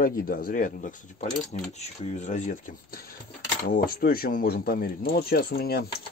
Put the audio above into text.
Да, зря я туда, кстати, полез, не вытащив ее из розетки. Вот, что еще мы можем померить? Ну вот сейчас у меня.